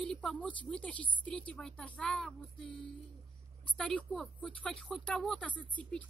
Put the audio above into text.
Или помочь вытащить с третьего этажа вот стариков, хоть кого-то зацепить.